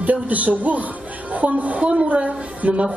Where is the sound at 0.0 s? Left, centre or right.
Right.